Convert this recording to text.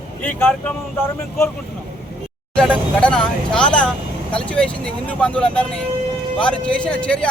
ఈ కార్యక్రమం ద్వారా మేము కోరుకుంటున్నాం. ఘటన చాలా కలిచివేసింది హిందూ బంధువులందరినీ. వారు చేసిన చర్య.